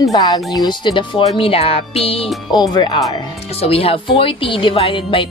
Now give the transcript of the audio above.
Values to the formula P over R. So we have 40 divided by